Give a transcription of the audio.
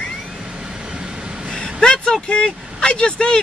That's okay. I just ate.